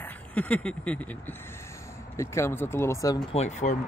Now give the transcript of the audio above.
It comes with a little 7.4